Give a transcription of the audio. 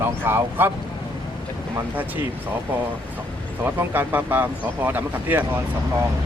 น้องขาวครับ มันท่าชีพสพ สวัสดิ์ป้องกันปราบปรามสพด่านมะขามเตี้ย สำรอง